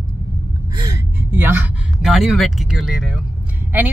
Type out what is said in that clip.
यहाँ गाड़ी में बैठ के क्यों ले रहे हो?